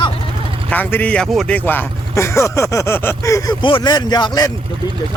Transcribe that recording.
ทางที่ดีอย่าพูดดีกว่า พูดเล่นหยอกเล่น เดี๋ยวบินเดี๋ยว